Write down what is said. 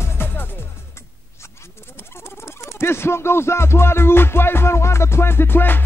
This one goes out to all the rude boys, man, under 2020.